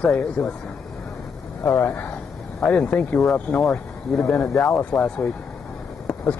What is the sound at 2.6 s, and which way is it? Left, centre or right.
A man's voice, centre.